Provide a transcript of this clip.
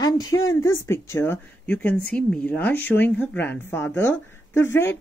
And here in this picture, you can see Meera showing her grandfather the red